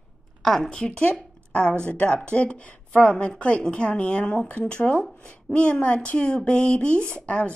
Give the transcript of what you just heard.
I'm Q-Tip. I was adopted from Clayton County Animal Control. Me and my two babies. I was